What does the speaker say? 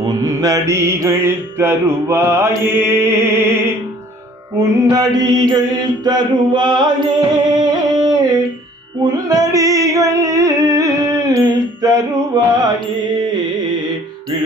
உன்னடிகள் தருவாயே, உன்னடிகள் தருவாயே, உன்னடிகள் தருவாயே.